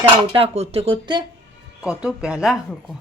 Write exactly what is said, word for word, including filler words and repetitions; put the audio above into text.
এটা ওটা করতে করতে কত বেলা।